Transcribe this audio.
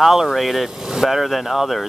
Tolerate it better than others.